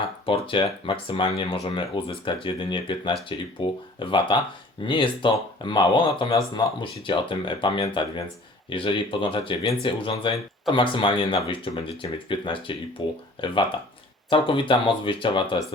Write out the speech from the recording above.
Porcie maksymalnie możemy uzyskać jedynie 15,5 W. Nie jest to mało, natomiast no, musicie o tym pamiętać, więc jeżeli podłączacie więcej urządzeń, to maksymalnie na wyjściu będziecie mieć 15,5 W. Całkowita moc wyjściowa to jest